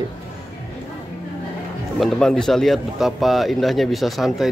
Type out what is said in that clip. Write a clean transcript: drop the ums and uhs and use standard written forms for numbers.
Teman-teman bisa lihat betapa indahnya bisa santai.